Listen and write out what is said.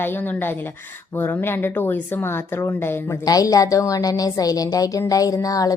ഒന്നും ഉണ്ടായിരുന്നില്ല, വെറും 2 ടോയ്സ് മാത്രമേ ഉണ്ടായിരുന്നു. മിഠായി ഇല്ലാത്തത് കൊണ്ട് തന്നെ സൈലന്റ് ആയിട്ടുണ്ടായിരുന്ന ആള്.